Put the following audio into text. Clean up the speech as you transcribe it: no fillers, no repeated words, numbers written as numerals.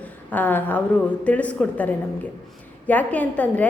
ಅವರು ತಿಳಿಸ್ಕೊಡ್ತಾರೆ ನಮಗೆ. ಯಾಕೆ ಅಂತಂದರೆ.